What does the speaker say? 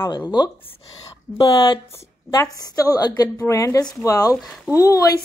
How it looks, but that's still a good brand as well. Ooh, I